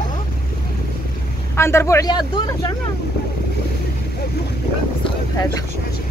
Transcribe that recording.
غنضربوا عليها الدورة زعما. هذا.